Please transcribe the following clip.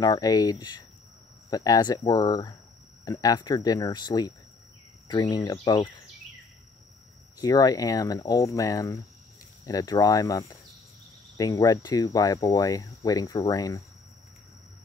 Our age, but as it were an after-dinner sleep, dreaming of both. Here I am, an old man in a dry month, being read to by a boy waiting for rain.